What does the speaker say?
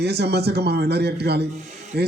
ఏ సమస్యకు మనం ఎలా రియాక్ట్ కావాలి, ఏ